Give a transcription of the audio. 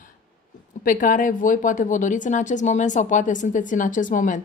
pe care voi poate vă doriți în acest moment sau poate sunteți în acest moment.